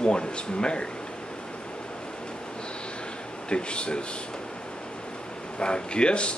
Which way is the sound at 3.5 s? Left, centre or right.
Left.